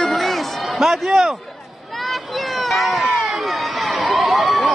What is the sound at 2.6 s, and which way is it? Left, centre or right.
Cat, centre.